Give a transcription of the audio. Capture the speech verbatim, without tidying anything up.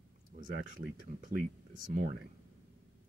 Was actually complete this morning.